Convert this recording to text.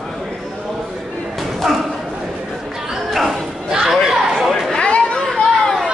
Eso es, eso es.